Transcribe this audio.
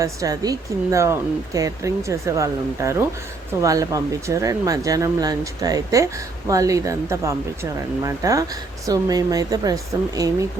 అది కింద కేటరింగ్ చేసే వాళ్ళు ఉంటారు, సో వాళ్ళు పంపించారు. అండ్ మధ్యాహ్నం లంచ్కి అయితే వాళ్ళు ఇదంతా పంపించారు అనమాట. సో మేమైతే ప్రస్తుతం ఏమీ